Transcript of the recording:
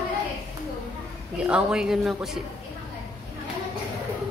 Giaway yun ako si.